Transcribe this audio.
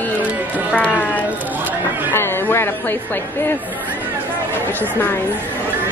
The fries, and we're at a place like this, which is nice.